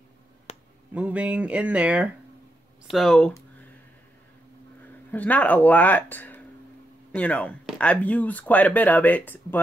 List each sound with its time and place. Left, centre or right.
0.5 s a sound: left
0.9 s speech: centre
5.1 s speech: centre